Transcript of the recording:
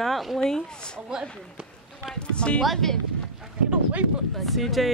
Not least, 11. 11. Get away from me. CJ.